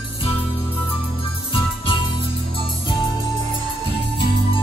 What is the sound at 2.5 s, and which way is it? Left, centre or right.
Music, centre.